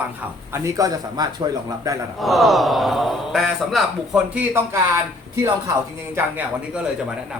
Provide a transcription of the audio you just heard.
างเข่า อันนี้ก็จะสามารถช่วยรองรับได้ระดับหนึ่ง แต่สำหรับบุคคลที่ต้องการที่รองเข่าจริงๆจังๆเนี่ยวันนี้ก็เลยจะมาแนะนำ